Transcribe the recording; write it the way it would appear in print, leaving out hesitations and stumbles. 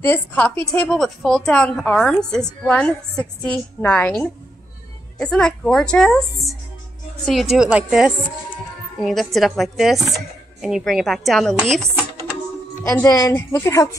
This coffee table with fold down arms is $169. Isn't that gorgeous? So you do it like this, and you lift it up like this, and you bring it back down the leaves. And then look at how